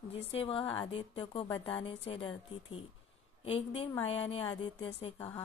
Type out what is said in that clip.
जिसे वह आदित्य को बताने से डरती थी। एक दिन माया ने आदित्य से कहा।